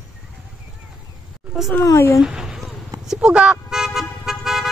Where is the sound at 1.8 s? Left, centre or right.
Left.